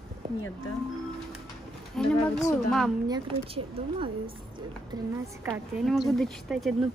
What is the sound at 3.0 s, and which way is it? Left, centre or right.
Speech, centre.